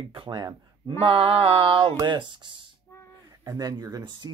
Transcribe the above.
Clam. Mollusks. And then you're going to see